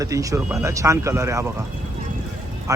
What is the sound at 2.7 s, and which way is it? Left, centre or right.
Speech, centre.